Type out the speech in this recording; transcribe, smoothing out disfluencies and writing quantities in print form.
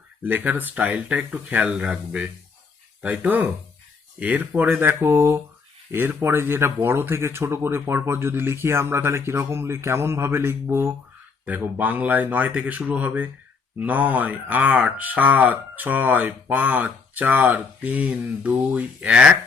লেখার স্টাইলটা একটু খেয়াল রাখবে, তাই তো? এরপরে দেখো, এরপরে যেটা বড় থেকে ছোট করে পরপর যদি লিখি আমরা, তাহলে কিরকম কেমন ভাবে লিখবো? দেখো, বাংলায় 9 থেকে শুরু হবে, 9 8 7 6 5 4 3 2 1।